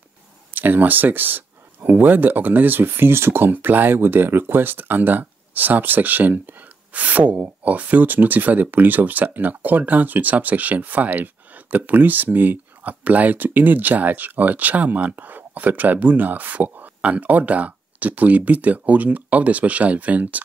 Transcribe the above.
And number 6, where the organizers refuse to comply with the request under subsection 4 or fail to notify the police officer in accordance with subsection 5, the police may apply to any judge or a chairman of a tribunal for an order to prohibit the holding of the special event.